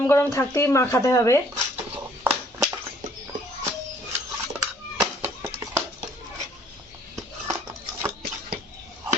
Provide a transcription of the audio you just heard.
গরম থাকতেই মাখাতে হবে।